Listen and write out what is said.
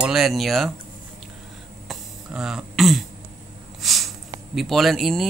Polen ya. Bipolen ini